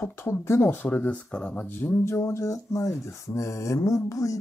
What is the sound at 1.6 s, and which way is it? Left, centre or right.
Speech, left.